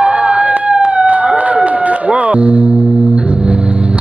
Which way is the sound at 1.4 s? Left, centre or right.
Right.